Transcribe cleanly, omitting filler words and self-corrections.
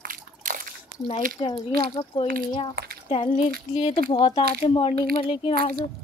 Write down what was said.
मैं ही चल रही हूँ, यहाँ पर कोई नहीं है। टहलने के लिए तो बहुत आते हैं मॉर्निंग में, लेकिन आज।